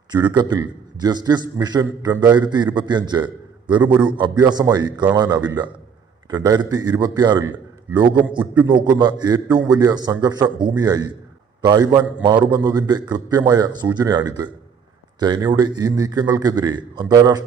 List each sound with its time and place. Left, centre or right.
0.1 s a man's voice: centre
3.8 s a man's voice: centre
4.2 s a man's voice: centre
8.6 s a man's voice: centre